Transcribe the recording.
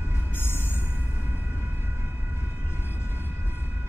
(no speech)